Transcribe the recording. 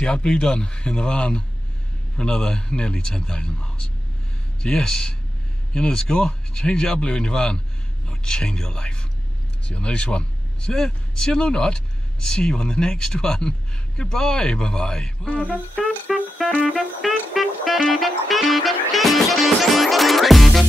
The AdBlue done in the van for another nearly 10,000 miles. So yes, you know the score. Change your AdBlue in your van, it'll change your life. See you on the next one. See you no not. See you on the next one. Goodbye. Bye-bye. Bye.